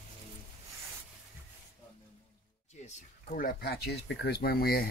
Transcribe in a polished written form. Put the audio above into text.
Call our patches because when we